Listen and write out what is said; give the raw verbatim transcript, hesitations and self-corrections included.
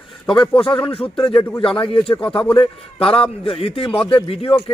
তবে প্রশাসন সূত্রে যেটুকু জানা গিয়েছে কথা বলে, তারা ইতিমধ্যে বিডিওকে।